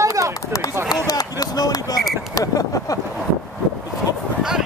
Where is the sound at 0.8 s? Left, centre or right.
Left.